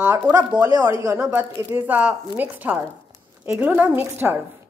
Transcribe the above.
আর ওরা বলে oregano, but it is a mixed herb. এগুলো না মিক্সড হার্ব।